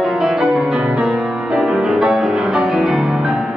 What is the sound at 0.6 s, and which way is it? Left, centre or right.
Music, centre.